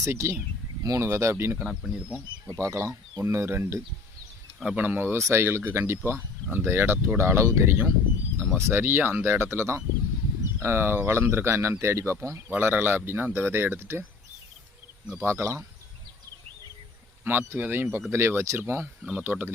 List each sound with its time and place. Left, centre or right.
0.0 s speech: right
1.6 s speech: centre
2.6 s speech: right
4.6 s speech: centre; by 12.4 s right
12.5 s speech: right
15.2 s speech: right
17.2 s speech: right